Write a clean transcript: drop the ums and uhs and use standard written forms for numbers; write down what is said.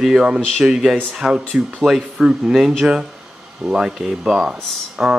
Video, I'm going to show you guys how to play Fruit Ninja like a boss.